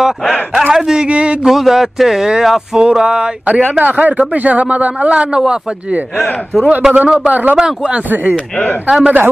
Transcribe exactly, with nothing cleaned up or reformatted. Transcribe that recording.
Axdigii gudatee afuray. Aryaadhaha khayrka bisha Ramadaan Allahna waafajiye. Shuruuc badanoo baarlamaanku ansixiye. Aa madax.